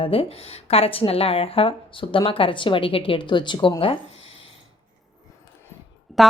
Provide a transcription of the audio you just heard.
கரைச்சி நல்லா அழகாக சுத்தமாக கரைச்சி வடிகட்டி எடுத்து வச்சுக்கோங்க.